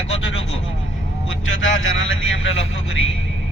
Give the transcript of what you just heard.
কতটুকু উচ্চতা জানালা দিয়ে আমরা লক্ষ্য করি।